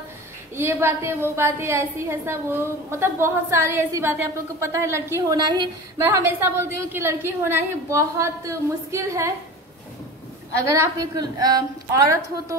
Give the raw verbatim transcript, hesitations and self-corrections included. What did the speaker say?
ये बातें वो बातें ऐसी है सब, वो मतलब बहुत सारी ऐसी बातें। आप लोग को पता है लड़की होना ही, मैं हमेशा बोलती हूँ कि लड़की होना ही बहुत मुश्किल है। अगर आप एक औरत हो तो।